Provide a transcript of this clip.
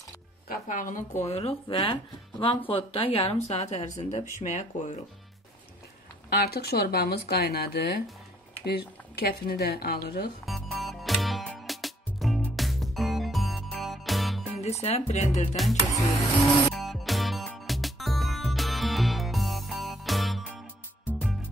Qapağını qoyuruq və vamxodda yarım saat ərzində pişməyə qoyuruq. Artıq şorbamız qaynadı. Bir kəfini də alırıq. İndi isə blenderdən keçiririk.